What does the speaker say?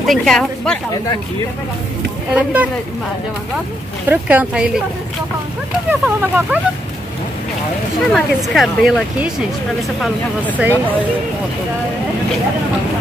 Tem carro. Bora. É daqui. É daqui de Amargosa? Pro canto aí, liga. Você tá falando alguma coisa? Deixa eu arrumar aqui esse cabelo aqui, gente, pra ver se eu falo com vocês.